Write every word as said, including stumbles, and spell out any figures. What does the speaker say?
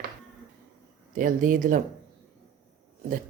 তেল দিয়ে দিলাম। দেড়।